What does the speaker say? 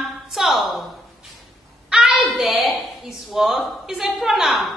Tall. I there is what? Is a pronoun.